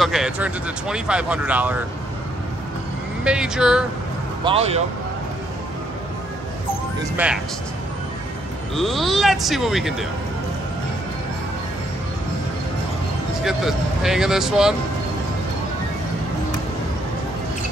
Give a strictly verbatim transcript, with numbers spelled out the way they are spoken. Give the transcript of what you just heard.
Okay, it turns into twenty-five hundred dollar major volume is maxed. Let's see what we can do. Let's get the hang of this one.